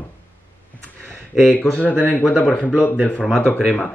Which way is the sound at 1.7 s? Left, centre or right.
Left.